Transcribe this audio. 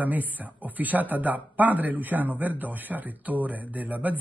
Messa, officiata da Padre Luciano Verdoscia, rettore della